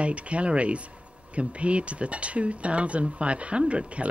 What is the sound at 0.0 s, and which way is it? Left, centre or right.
Speech, right.